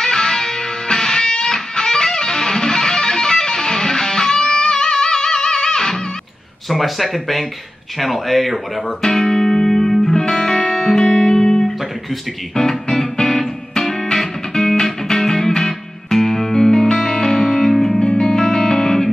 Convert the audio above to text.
So my second bank, channel A or whatever, it's like an acoustic-y.